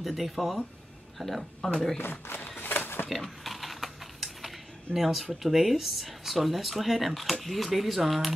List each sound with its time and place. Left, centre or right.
0.0 s speech: centre
2.0 s speech: left
2.6 s a sound: left
3.1 s speech: centre